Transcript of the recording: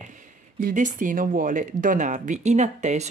il destino vuole donarvi, inatteso.